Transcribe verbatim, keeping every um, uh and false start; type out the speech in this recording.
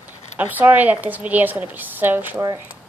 I'm sorry that this video is gonna be so short.